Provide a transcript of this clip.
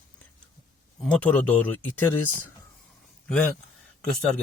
Motora doğru iteriz ve gösterge.